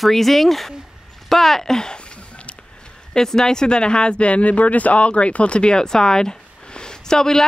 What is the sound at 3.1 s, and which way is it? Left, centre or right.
Speech, centre.